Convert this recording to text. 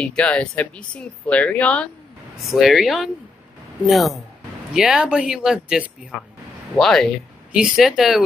Guys, have you seen Flareon? Flareon? No. Yeah, but he left this behind. Why? He said that.